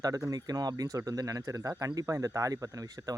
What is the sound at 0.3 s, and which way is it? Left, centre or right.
Speech, right.